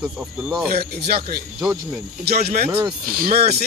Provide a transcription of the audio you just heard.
Of the law. Yeah, exactly. Judgment. Judgment. Mercy. Mercy.